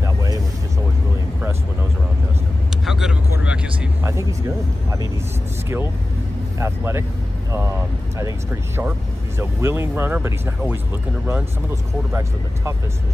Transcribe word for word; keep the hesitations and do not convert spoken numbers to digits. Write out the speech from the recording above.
That way, and was just always really impressed when I was around Justin. How good of a quarterback is he? I think he's good. I mean, he's skilled, athletic. Um, I think he's pretty sharp. He's a willing runner, but he's not always looking to run. Some of those quarterbacks are the toughest.